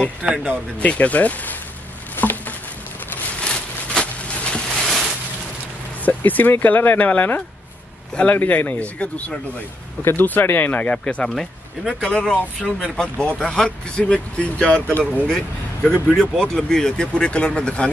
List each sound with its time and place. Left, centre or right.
0.2 s speech: centre
0.7 s speech: left
2.1 s a sound: left
3.3 s a sound: centre
6.0 s speech: left
10.0 s speech: left